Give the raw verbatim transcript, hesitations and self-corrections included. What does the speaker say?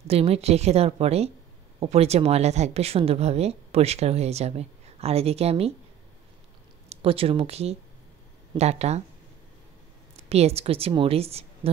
দুই মিনিট রেখে দেওয়ার পরে উপরে যে ময়লা থাকবে সুন্দরভাবে পরিষ্কার হয়ে যাবে। আর এদিকে আমি কচুরমুখী, ডাঁটা, পেঁয়াজ কুচি, মরিচ।